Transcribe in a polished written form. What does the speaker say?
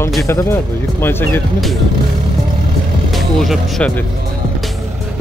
Ketadi baribir, yiqmaysa ketmaydi. O'sha pishadi.